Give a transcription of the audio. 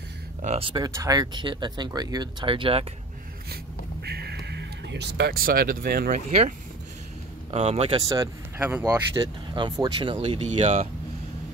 Spare tire kit, I think, right here, the tire jack. Here's the back side of the van right here. Like I said, haven't washed it. Unfortunately, the